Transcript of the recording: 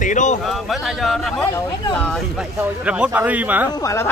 Tỷ đô mới thay cho Ramos. Ramos Paris mà.